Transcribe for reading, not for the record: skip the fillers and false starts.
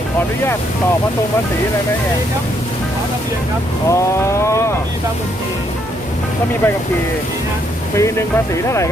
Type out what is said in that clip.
ขออนุญาตต่อภาษีอะไรไหมเนี่ย ครับขอทะเบียนครับ อ๋อ มีตามบัญชี ก็มีใบขับขี่ มีนะ ปีหนึ่งภาษีเท่าไหร่